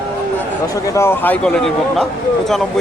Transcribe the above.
দর্শক, এটাও হাই কোয়ালিটির বকনা, 95।